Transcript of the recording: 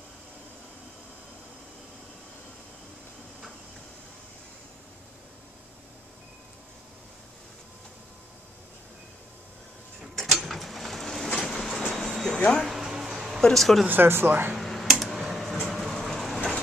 Here we are. Let us go to the third floor.